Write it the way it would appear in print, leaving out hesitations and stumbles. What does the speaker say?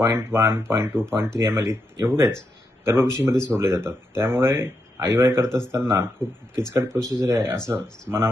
0.1, 0.2, 0.3 ml एवढेच गर्भपिशवीमध्ये सोडले जातात. त्यामुळे IUI करत असताना खूप किचकट प्रोसिजर आहे असं मनामध्ये.